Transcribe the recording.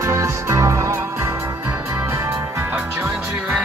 I've joined you.